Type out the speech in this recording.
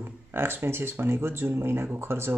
Expenses भनेको जुन महिनाको खर्च।